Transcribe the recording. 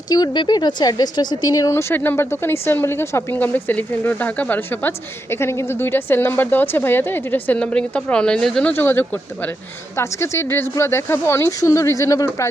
Cute baby, এটা হচ্ছে অ্যাড্রেসটা হচ্ছে 3-এর 59 নাম্বার দোকান, Eastern Mallika shopping complex, Elephant Road, Dhaka 1205। এখানে কিন্তু দুইটা সেল নাম্বার দেওয়া আছে ভাইয়াদের। এই দুইটা সেল নাম্বারে কিন্তু আপনারা অনলাইনের জন্য যোগাযোগ করতে পারেন। তো আজকে যে ড্রেসগুলো দেখাবো অনেক সুন্দর রিজনেবল প্রাইস।